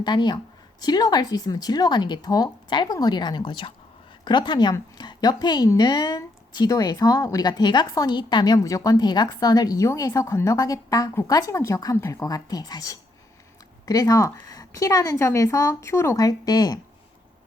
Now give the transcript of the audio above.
간단해요. 질러 갈 수 있으면 질러 가는 게 더 짧은 거리라는 거죠. 그렇다면 옆에 있는 지도에서 우리가 대각선이 있다면 무조건 대각선을 이용해서 건너가겠다. 그까지만 기억하면 될 것 같아, 사실. 그래서 P라는 점에서 Q로 갈 때.